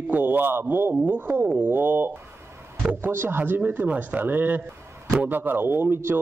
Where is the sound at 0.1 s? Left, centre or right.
Right.